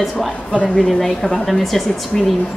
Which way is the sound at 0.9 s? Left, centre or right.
Centre.